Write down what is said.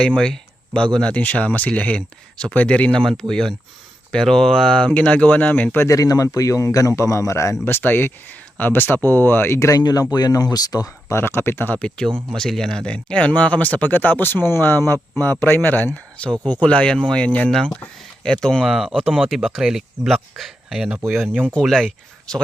Primer bago natin siya masilyahin. So pwede rin naman po 'yon. Pero ginagawa namin, pwede rin naman po yung ganong pamamaraan. Basta po i-grind nyo lang po 'yon ng husto para kapit na kapit yung masilya natin. Ngayon mga kamasta, pagkatapos mong ma-primeran, so kukulayan mo ngayon yan ng etong automotive acrylic black. Ayan na po yon, yung kulay. So